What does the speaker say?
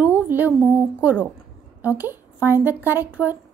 Trouve le mot correct. Okay, find the correct word.